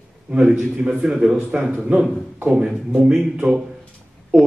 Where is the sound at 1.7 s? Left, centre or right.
Right.